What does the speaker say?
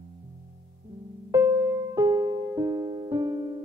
(no speech)